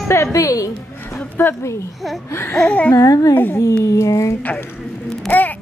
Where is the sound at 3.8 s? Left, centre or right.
Left.